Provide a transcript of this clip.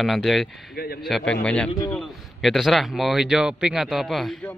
Nanti siapa yang banyak. Ya terserah, mau hijau, pink atau apa.